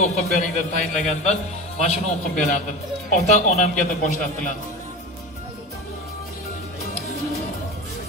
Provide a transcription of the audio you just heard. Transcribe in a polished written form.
O'qib bering deb tayinlaganman. Mana shuni o'qib berardim. Ota onamga deb boshlabdilar.